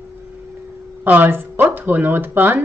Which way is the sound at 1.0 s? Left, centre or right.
Right.